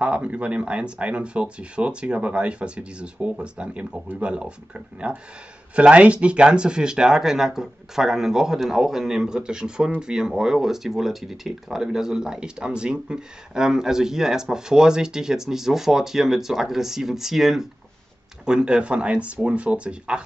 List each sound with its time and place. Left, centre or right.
0.0 s speech: right